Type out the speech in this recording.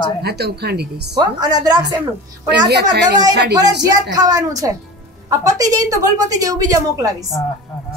હા, તો હું ખાંડી દઈશ. હો, અને આ દ્રાક્ષ એમનું. પણ આ તમારે દવા એને ફરજિયાત ખાવાનું છે. આ પતી જાય ને તો ભલે પતી જાય, હું બીજા મોકલાવીશ.